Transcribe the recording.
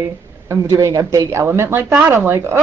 am doing a big element like that, I'm like, oh,